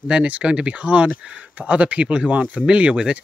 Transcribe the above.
then it's going to be hard for other people who aren't familiar with it.